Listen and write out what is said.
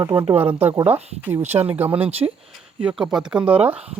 ఉన్నటువంటి వారంతా కూడా ఈ విషయాన్ని గమనించి ఈ యొక్క పథకం ద్వారా.